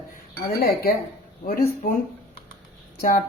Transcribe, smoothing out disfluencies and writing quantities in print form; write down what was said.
അതിലേക്ക് ഒരു സ്പൂൺ ചാട്ട്.